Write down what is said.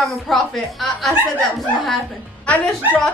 I'm a prophet. I said that was gonna happen. I just dropped.